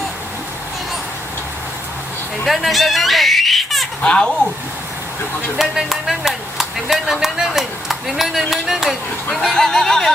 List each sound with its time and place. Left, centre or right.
2.4 s speech: centre
4.0 s speech: centre
5.5 s speech: centre
9.6 s a sound: centre